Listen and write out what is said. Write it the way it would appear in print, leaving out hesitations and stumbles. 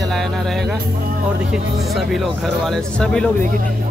जलाना रहेगा। और देखिए सभी लोग, घर वाले सभी लोग देखिए।